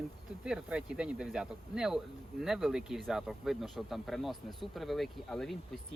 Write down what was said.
Тир третій день іде взяток. Невеликий взяток, видно, що там принос не супервеликий, але він постійно.